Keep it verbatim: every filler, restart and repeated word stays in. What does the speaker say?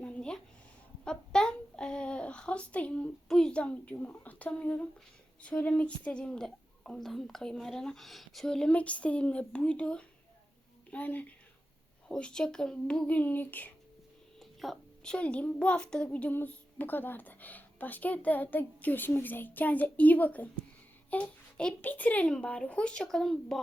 Diye. Ya ben e, hastayım. Bu yüzden videomu atamıyorum. Söylemek istediğim de Allah'ım kaymarana. Söylemek istediğim de buydu. Yani hoşça kalın. Bugünlük ya şöyle diyeyim, bu haftalık videomuz bu kadardı. Başka videoda görüşmek üzere. Kendinize iyi bakın. E, e, bitirelim bari. Hoşça kalın. Bye.